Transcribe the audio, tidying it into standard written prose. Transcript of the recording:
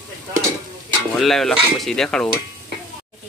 હું હલાવી લાખું પછી દેખાડું હવે.